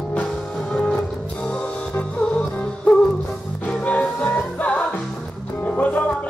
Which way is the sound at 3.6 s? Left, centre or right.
Centre.